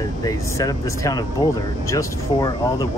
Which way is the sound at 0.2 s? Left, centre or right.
Centre.